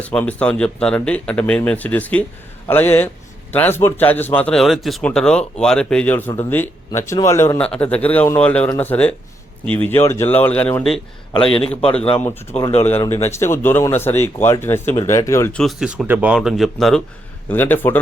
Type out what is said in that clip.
పంపిస్తామని చెప్తున్నారండి. అంటే మెయిన్ మెయిన్ సిటీస్కి. అలాగే ట్రాన్స్పోర్ట్ ఛార్జెస్ మాత్రం ఎవరైతే తీసుకుంటారో వారే పే చేయాల్సి ఉంటుంది. నచ్చిన వాళ్ళు ఎవరన్నా, అంటే దగ్గరగా ఉన్న వాళ్ళు ఎవరన్నా సరే, ఈ విజయవాడ జిల్లా వాళ్ళు కానివ్వండి, అలాగే ఎనికేపాడు గ్రామం చుట్టుపక్కల ఉండే వాళ్ళు కానివ్వండి, నచ్చితే కొంచెం దూరం ఉన్నా సరే ఈ క్వాలిటీ నచ్చితే మీరు డైరెక్ట్గా వెళ్ళి చూసి తీసుకుంటే బాగుంటుందని చెప్తున్నారు. ఎందుకంటే ఫోటో.